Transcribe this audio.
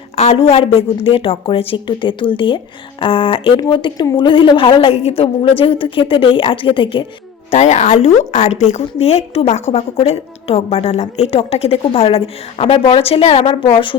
আলু আর বেগুন দিয়ে টক করেছি, একটু তেঁতুল দিয়ে। এর মধ্যে একটু মূলো দিলে ভালো লাগে, কিন্তু মূলো যেহেতু খেতে নেই আজকে থেকে, তাই আলু আর বেগুন দিয়ে একটু মাখো মাখো করে টক বানালাম। এই টকটা খেতে খুব ভালো লাগে। আমার বড় ছেলে আর আমার বর।